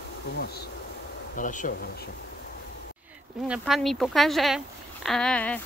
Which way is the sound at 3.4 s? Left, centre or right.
Centre.